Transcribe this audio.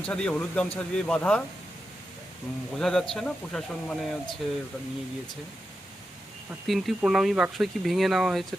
গামছা দিয়ে, হলুদ গামছা দিয়ে বাঁধা, বোঝা যাচ্ছে না। প্রশাসন মানে হচ্ছে ওটা নিয়ে গিয়েছে। আর তিনটি প্রণামী বাক্স কি ভেঙে নেওয়া হয়েছে?